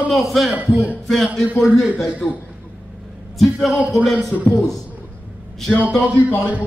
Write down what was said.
Comment faire pour faire évoluer Deido? Différents problèmes se posent. J'ai entendu parler.